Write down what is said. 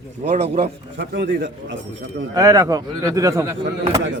বড়টা ঘুরাও। এই রাখো, এই দুটা থাও।